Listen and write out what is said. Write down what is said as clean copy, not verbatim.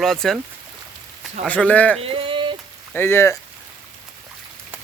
আছেন। আসলে এই যে।